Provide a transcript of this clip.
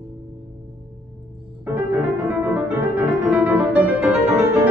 (no speech)